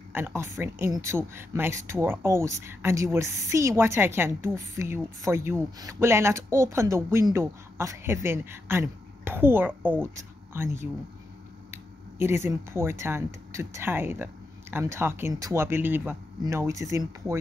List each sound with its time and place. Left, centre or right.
0.1 s speech: centre